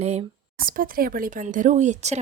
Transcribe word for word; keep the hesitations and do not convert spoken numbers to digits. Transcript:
ಆಸ್ಪತ್ರೆಯ ಬಳಿ ಬಂದರೂ ಎಚ್ಚರ.